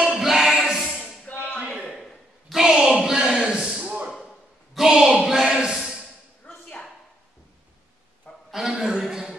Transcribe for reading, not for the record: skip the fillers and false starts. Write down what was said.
Bless. God bless. God bless. Rusia. And America.